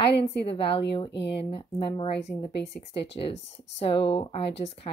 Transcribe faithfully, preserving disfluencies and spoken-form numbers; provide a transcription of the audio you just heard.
I didn't see the value in memorizing the basic stitches, so I just kind